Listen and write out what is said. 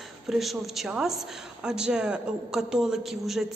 Прийшов час, адже у католиків вже.